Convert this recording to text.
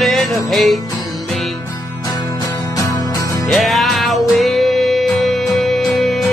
Of hating me. Yeah, I will.